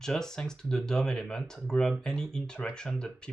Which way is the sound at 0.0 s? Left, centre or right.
Centre.